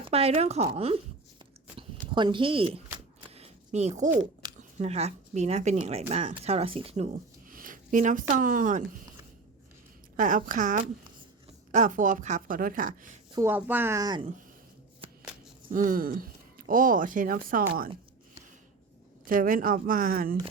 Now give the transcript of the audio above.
ไปเรื่องของ คนที่ มีคู่นะคะปีหน้าเป็นอย่างไรบ้าง ชาวราศีธนู Queen of Swords Five of Cups Four of Cups ขอโทษค่ะ Two of Wands โอ้ Ten of Swords Seven of Wands.